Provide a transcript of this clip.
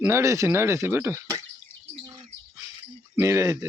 નડે છે, નડે છે બેટું, નિરાયતે.